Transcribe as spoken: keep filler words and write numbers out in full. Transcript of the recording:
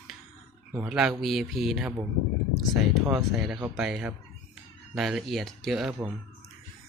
หัวลาก วี ไอ พี นะครับผม ใส่ท่อใส่อะไรเข้าไปครับ รายละเอียดเยอะครับผม